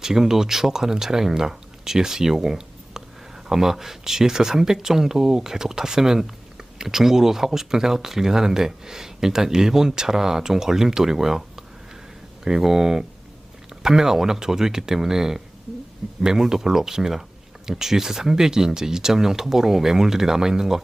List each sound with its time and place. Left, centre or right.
0.0 s speech: centre